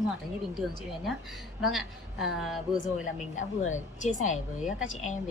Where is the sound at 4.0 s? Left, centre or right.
Left.